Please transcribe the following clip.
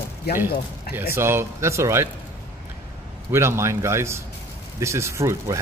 Younger. Yeah, so that's all right. We don't mind, guys. This is fruit we're